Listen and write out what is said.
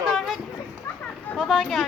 Hadi. Baban geldi.